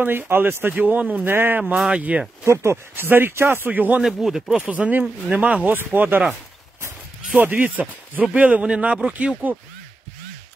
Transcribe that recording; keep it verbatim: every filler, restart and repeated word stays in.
Але стадіону немає. Тобто за рік часу його не буде. Просто за ним нема господара. Все, дивіться, зробили вони на бруківку.